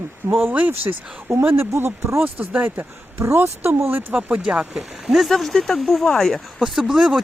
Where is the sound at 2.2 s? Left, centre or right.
Right.